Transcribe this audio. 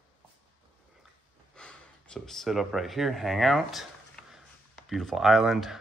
So sit up right here, hang out. Beautiful island.